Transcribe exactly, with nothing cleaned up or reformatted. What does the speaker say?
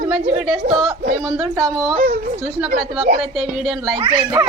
మంచి వీడియోస్తో మేము ముందుంటాము. చూసిన ప్రతి ఒక్కరైతే వీడియోని లైక్ చేయండి.